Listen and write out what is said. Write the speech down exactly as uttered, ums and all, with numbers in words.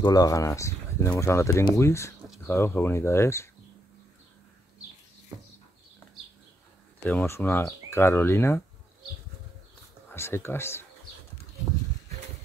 Con las ganas. Ahí tenemos a una Tringuis, fijaros qué bonita es. Tenemos una Carolina a secas.